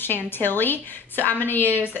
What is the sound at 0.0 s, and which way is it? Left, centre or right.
A woman's voice, left.